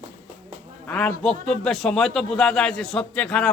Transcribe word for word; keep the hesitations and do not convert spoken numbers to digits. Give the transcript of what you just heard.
আর বক্তব্যের সময় তো বোঝা যায় যে সবচেয়ে খারাপ।